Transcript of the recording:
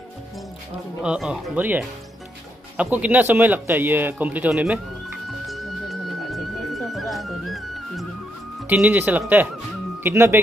बढ़िया है। आपको कितना समय लगता है ये कंप्लीट होने में? तो होगा 2 दिन, 3 दिन। 3 दिन जैसे लगता है। कितना बैग?